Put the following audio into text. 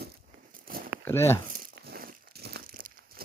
그래.